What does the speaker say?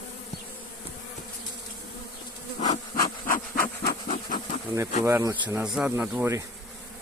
Вони повернуться назад на дворі.